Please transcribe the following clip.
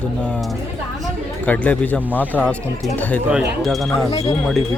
ಅದನ್ನು ಕಡಲೆ ಬೀಜ ಮಾತ್ರ ಹಾಸ್ಕೊಂಡು ತಿಂತಾ ಇದೆ. ಜಾಗನ ಝೂಮ್ ಮಾಡಿ.